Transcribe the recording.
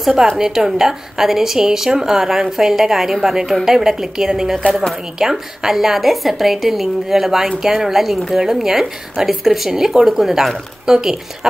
പറഞ്ഞിട്ടുണ്ട്. അതിനുശേഷം റാങ്ക് ഫയലിന്റെ കാര്യം പറഞ്ഞിട്ടുണ്ട്. ഇവിടെ ക്ലിക്ക് ചെയ്ത് നിങ്ങൾക്കത് വാങ്ങിക്കാം. അല്ലാതെ സെപ്പറേറ്റ് ലിങ്കുകൾ, വാങ്ങിക്കാനുള്ള ലിങ്കുകളും ഞാൻ ഡിസ്ക്രിപ്ഷനിൽ കൊടുക്കുന്നതാണ്. ഓക്കെ.